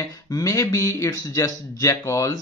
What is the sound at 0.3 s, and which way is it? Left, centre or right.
Speech, left.